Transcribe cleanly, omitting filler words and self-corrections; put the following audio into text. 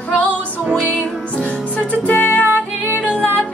Crow's wings. So today I eat a.